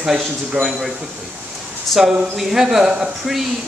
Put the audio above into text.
Locations are growing very quickly. So we have a pretty